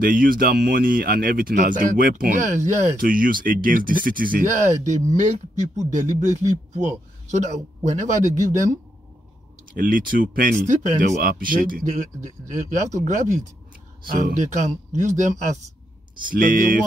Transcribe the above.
They use that money and everything as the weapon to use against the citizen. Yeah, they make people deliberately poor so that whenever they give them a little penny, stipends, they will appreciate it. They have to grab it. So, and they can use them as slave.